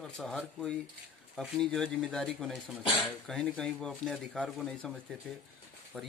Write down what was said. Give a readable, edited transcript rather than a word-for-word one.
और हर कोई अपनी जो है जिम्मेदारी को नहीं समझता है, कहीं ना कहीं वो अपने अधिकार को नहीं समझते थे। और।